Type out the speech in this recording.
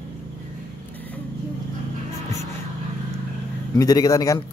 Ini jadi kita nih kan.